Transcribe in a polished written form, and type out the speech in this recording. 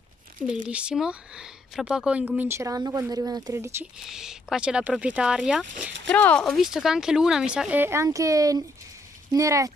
Bellissimo. Fra poco incominceranno quando arrivano a 13. Qua c'è la proprietaria. Però ho visto che anche Luna, mi sa, e anche Neretta.